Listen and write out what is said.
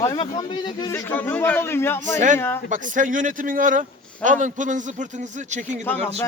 Kaymakam Bey'le görüştüm. Kurban olayım, yapmayın ya. Sen bak, sen yönetimini ara. Alın pılınızı pırtınızı çekin gidin Tamam. kardeşim.